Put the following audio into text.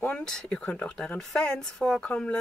Und ihr könnt auch darin Fans vorkommen lassen.